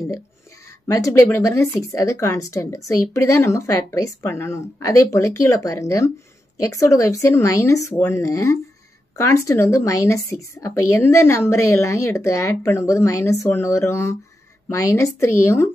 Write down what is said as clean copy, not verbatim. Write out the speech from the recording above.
Multiply பண்ணி பாருங்க 6, அது கான்ஸ்டன்ட். ஸோ இப்படி தான் நம்ம ஃபேக்டரைஸ் பண்ணணும். அதே போல் கீழே பாருங்க, எக்ஸோட கோஎஃபிஷியன்ட் -1, கான்ஸ்டன்ட் வந்து -6. அப்போ எந்த நம்பரையெல்லாம் எடுத்து ஆட் பண்ணும்போது -1 வரும்? -3யும்.